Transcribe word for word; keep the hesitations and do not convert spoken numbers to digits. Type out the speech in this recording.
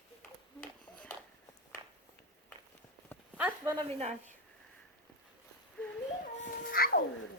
At bana Minay.